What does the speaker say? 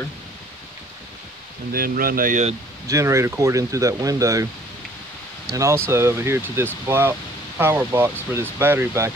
And then run a generator cord in through that window, and also over here to this power box for this battery back.